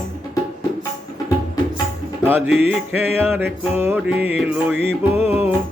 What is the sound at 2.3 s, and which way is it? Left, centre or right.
Music, centre.